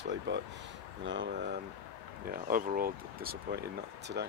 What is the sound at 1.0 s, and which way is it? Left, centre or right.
Speech, centre.